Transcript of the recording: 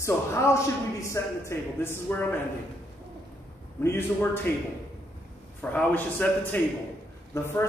So how should we be setting the table? This is where I'm ending. I'm going to use the word table for how we should set the table. The first